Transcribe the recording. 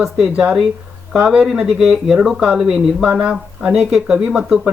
ವ್ಯವಸ್ಥೆ ಜಾರಿ, ಕಾವೇರಿ ನದಿಗೆ ಎರಡು ಕಾಲುವೆ ನಿರ್ಮಾಣ, ಅನೇಕ ಕವಿ ಮತ್ತು.